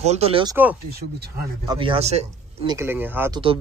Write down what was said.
खोल तो ले उसको। टिश्यू बिछाने दे। अब यहाँ से निकलेंगे। हाँ तो।